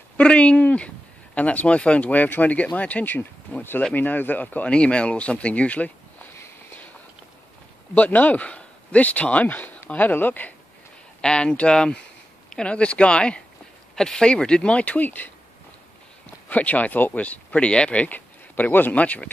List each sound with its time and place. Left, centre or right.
0.2 s speech: left
4.6 s speech: left
7.9 s speech: left
11.1 s speech: centre; by 15.3 s left
16.4 s speech: left